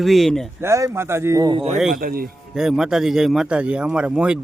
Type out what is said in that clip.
ને. જય માતાજી. જય ઓહો, એ. માતાજી. જય માતાજી, જય માતાજી. અમારે મોહિત.